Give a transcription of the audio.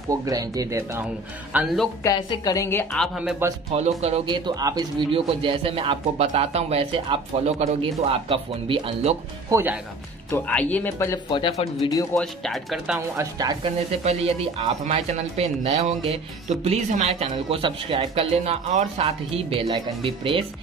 आपको गारंटी देता हूं। अनलॉक कैसे करेंगे, आप हमें बस फॉलो करोगे तो आप इस वीडियो को जैसे मैं आपको बताता हूं वैसे आप फॉलो करोगे तो आपका फ़ोन भी अनलॉक हो जाएगा। तो आइए मैं पहले फटाफट वीडियो को स्टार्ट करता हूं। और स्टार्ट करने से पहले यदि आप हमारे चैनल पे नए होंगे तो प्लीज़ हमारे चैनल को सब्सक्राइब कर लेना और साथ ही बेल आइकन भी प्रेस।